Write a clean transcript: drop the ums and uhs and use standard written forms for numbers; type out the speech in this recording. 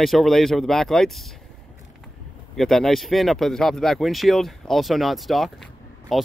Nice overlays over the back lights. You got that nice fin up at the top of the back windshield, also not stock.